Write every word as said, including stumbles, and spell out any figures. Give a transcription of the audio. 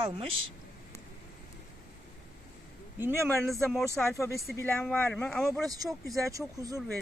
Almış. Bilmiyorum aranızda Morse alfabesi bilen var mı? Ama burası çok güzel, çok huzur verici.